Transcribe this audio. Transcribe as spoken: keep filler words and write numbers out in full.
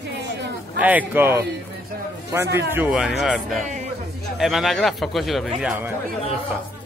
Ecco, quanti giovani, guarda. Eh, ma una graffa qua ce la prendiamo, eh.